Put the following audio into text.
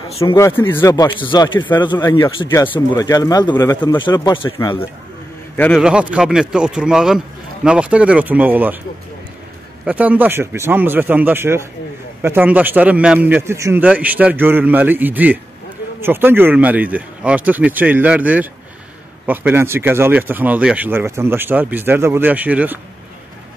Sumqayıtın icra başçısı Zakir Fərəzov ən yaxşısı gəlsin bura. Gəlməlidir bura, vətəndaşlara baş çəkməlidir. Yəni rahat kabinetdə oturmağın nə vaxta qədər oturmaq olar? Vətəndaşıq biz, hamımız vətəndaşıq. Vətəndaşların məmnuniyyəti üçün də işlər görülməli idi. Çoxdan görülməli idi. Artıq neçə illərdir bax beləncə qəzalı yataqxanada yaşayırlar vətəndaşlar. Bizlər də burada yaşayırıq.